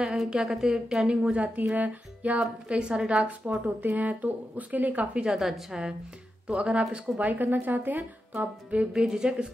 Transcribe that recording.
क्या कहते हैं, टैनिंग हो जाती है या कई सारे डार्क स्पॉट होते हैं, तो उसके लिए काफ़ी ज़्यादा अच्छा है। तो अगर आप इसको बाई करना चाहते हैं तो आप बेझिझक।